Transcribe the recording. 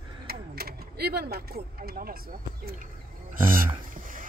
1번 마콜. 아직 남았어요? 예.